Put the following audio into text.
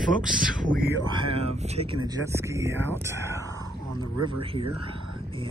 Folks, we have taken a jet ski out on the river here.